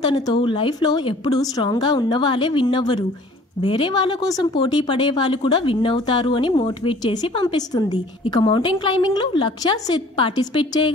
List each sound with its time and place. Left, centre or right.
0.0 s speech: centre